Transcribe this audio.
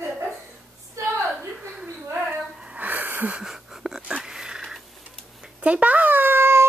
Stop! You make me laugh. Say bye!